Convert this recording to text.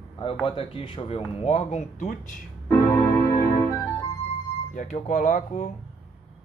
Aí eu boto aqui, deixa eu ver, um órgão tut. E aqui eu coloco.